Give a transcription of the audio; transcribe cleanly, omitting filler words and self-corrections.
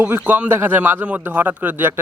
খুবই কম দেখা যায়, মাঝে মধ্যে হঠাৎ করে দুই একটা।